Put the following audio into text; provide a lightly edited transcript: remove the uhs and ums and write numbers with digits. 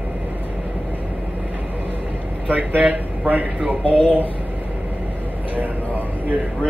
Take that, bring it to a boil, and get it ready.